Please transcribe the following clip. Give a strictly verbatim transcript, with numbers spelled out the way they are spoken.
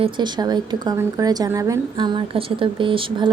হয়েছে সবাই একটু কমেন্ট করে জানাবেন। আমার কাছে তো বেশ ভালো।